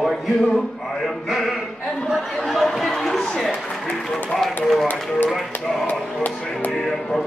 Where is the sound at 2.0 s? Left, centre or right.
Centre.